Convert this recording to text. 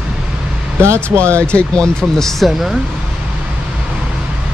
That's why I take one from the center.